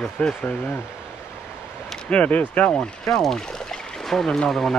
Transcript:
A fish right there. Yeah, it is. Got one. Got one. Pulled another one.